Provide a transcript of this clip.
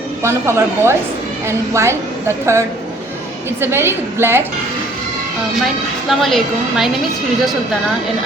One of our boys, and while the third, it's a very glad. Assalamu alaikum. My name is Firuza Sultana and